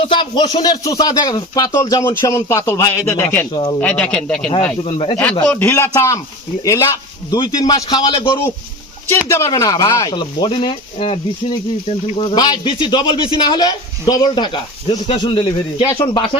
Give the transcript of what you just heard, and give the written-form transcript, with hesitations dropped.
চোষা রসুনের চোষা পাতল যেমন সেমন পাতল ভাই, এই যে দেখেন, এই দেখেন দেখেন ভাই, এত ঢিলা চাম, এলা 2-3 মাস খাওয়ালে গরু চিনতে পারবে না ভাই। বডি নে বিসি নে কি টেনশন করে ভাই? BC double BC না হলে ডবল টাকা, যেহেতু cash on delivery. Cash on বাসায়।